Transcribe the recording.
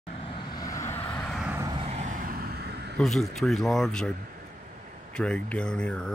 Those are the three logs I dragged down here.